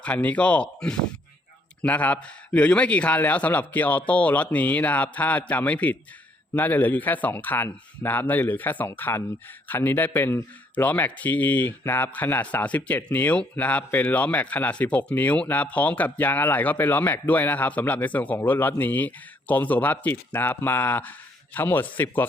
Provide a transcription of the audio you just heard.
คันนี้ก็ นะครับ เหลืออยู่ไม่กี่คันแล้วสำหรับเกียร์ออโต้ล็อตนี้นะครับ ถ้าจำไม่ผิด น่าจะเหลืออยู่แค่ 2 คันนะครับ น่าจะเหลือแค่ 2 คัน คันนี้ได้เป็นล้อแม็ก TE นะครับ ขนาด 37 นิ้วนะครับ เป็นล้อแม็กขนาด 16 นิ้วนะครับ พร้อมกับยางอะไหล่ก็เป็นล้อแม็กด้วยนะครับสำหรับในส่วนของรถล็อตนี้กรมสุขภาพจิตนะครับ มา ทั้งหมด 10 กว่า